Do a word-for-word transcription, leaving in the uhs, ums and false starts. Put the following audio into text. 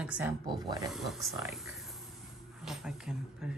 Example of what it looks like. I hope I can put it.